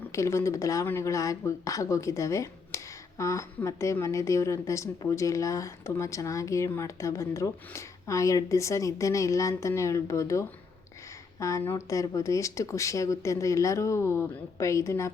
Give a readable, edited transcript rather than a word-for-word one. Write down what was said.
ಕೆಲವೊಂದು ಬದಲಾವಣೆಗಳು ಆಗೋಗಿದ್ದಾವೆ. ಮತ್ತು ಮನೆ ದೇವರು ಅಂತ ತಕ್ಷಣ ಪೂಜೆ ಎಲ್ಲ ತುಂಬ ಚೆನ್ನಾಗಿ ಮಾಡ್ತಾ ಬಂದರು. 2 ದಿವಸ ನಿದ್ದೆನೇ ಇಲ್ಲ ಅಂತಲೇ ಹೇಳ್ಬೋದು. ನೋಡ್ತಾ ಇರ್ಬೋದು ಎಷ್ಟು ಖುಷಿಯಾಗುತ್ತೆ ಅಂದರೆ ಎಲ್ಲರೂ ಇದನ್ನು.